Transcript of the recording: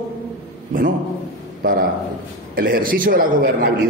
Bueno, para el ejercicio de la gobernabilidad.